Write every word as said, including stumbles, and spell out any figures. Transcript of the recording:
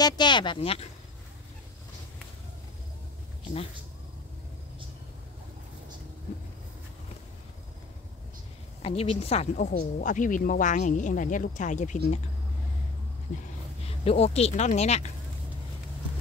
แจ้ๆแบบเนี้ย เห็นไหม อันนี้วินสันโอ้โหเอาพี่วินมาวางอย่างนี้เองเหรอเนี่ยลูกชายยายพินเนี่ย ดูโอกิต้นนี้เนี่ย